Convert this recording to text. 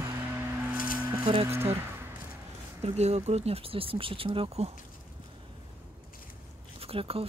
Jako rektor 2 grudnia w 1943 roku w Krakowie.